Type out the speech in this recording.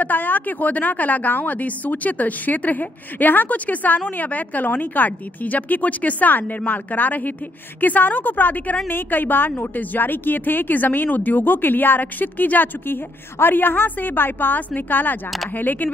बताया कि खोदना कला गांव अधिसूचित क्षेत्र है। यहां कुछ किसानों ने अवैध कॉलोनी काट दी थी, जबकि कुछ किसान निर्माण करा रहे थे। किसानों को प्राधिकरण ने कई बार नोटिस जारी किए थे कि जमीन उद्योगों के लिए आरक्षित की जा चुकी है और यहां से बाईपास निकाला जाना है, लेकिन।